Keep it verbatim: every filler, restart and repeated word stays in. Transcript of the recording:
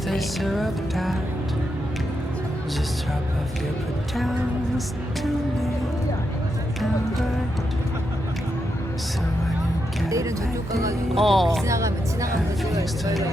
Stay so uptight. Just drop off your pretense to me and right. So when you get 내일은 저쪽 가가지고 어. 지나가면 지나가면서 찍어야지. 저희가.